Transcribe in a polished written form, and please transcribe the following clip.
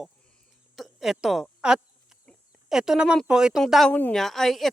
Ito. At ito naman po, itong dahon niya ay.